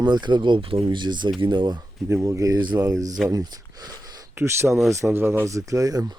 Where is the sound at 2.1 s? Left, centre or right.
Right.